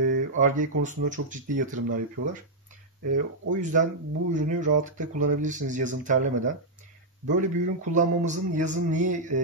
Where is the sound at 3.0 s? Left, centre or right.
Right.